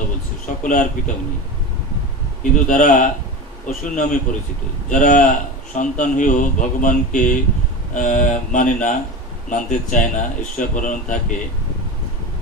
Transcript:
বলছে, সকলের পিতা উনি, কিন্তু তারা অসুর নামে পরিচিত। যারা সন্তান হয়েও ভগবানকে মানে না, মানতে চায় না, ঈর্ষাপরায়ণ থাকে।